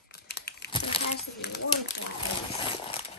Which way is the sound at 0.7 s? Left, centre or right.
Centre.